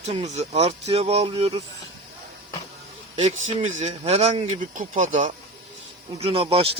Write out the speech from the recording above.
Artımızı artıya bağlıyoruz. Eksimizi herhangi bir kupada ucuna baş.